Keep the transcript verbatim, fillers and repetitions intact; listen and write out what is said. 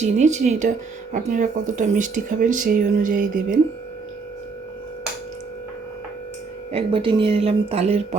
চিনি। চিনিটা আপনারা কতটা মিষ্টি খাবেন সেই অনুযায়ী দেবেন। এক বাটি নিয়ে নিলাম তালের।